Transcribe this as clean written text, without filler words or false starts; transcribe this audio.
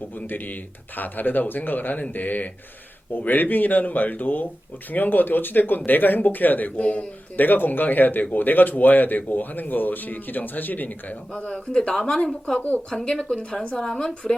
부분들이 다 다르다고 생각을 하는데 뭐 웰빙이라는 말도 중요한 것 같아요. 어찌됐건 내가 행복해야 되고 내가 건강해야 되고 내가 좋아야 되고 하는 것이 기정사실이니까요. 맞아요. 근데 나만 행복하고 관계 맺고 있는 다른 사람은 불행.